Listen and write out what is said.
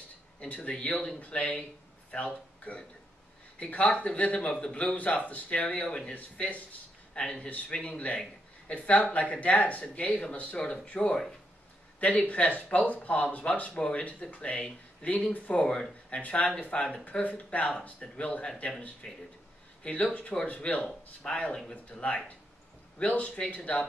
Into the yielding clay felt good. He caught the rhythm of the blues off the stereo in his fists and in his swinging leg. It felt like a dance and gave him a sort of joy. Then he pressed both palms once more into the clay, leaning forward and trying to find the perfect balance that Rill had demonstrated. He looked towards Rill, smiling with delight. Rill straightened up.